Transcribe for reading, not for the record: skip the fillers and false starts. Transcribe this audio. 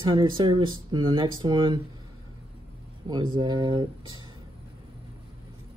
100 service, and the next one was at